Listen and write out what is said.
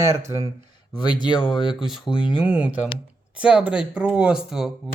Мертвим, виділував якусь хуйню там. Це, блядь, просто.